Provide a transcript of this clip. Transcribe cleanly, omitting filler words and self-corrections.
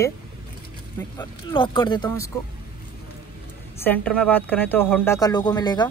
मैं लॉक कर देता हूँ इसको। सेंटर में बात करें तो होंडा का लोगो मिलेगा।